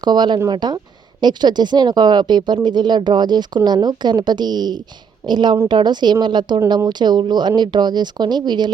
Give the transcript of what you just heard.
కోవాలన్నమాట. Next వచ్చేసి నేను ఒక పేపర్ మీద ఇలా డ్రా చేసుకున్నాను. గణపతి ఎలా ఉంటాడో సేమ్ అలా తొండము, చెవులు అన్నీ డ్రా చేసుకొని వీడియోలో.